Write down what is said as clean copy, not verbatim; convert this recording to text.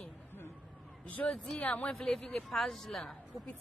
Jodi a, mwen vle vire paj la pou pitit.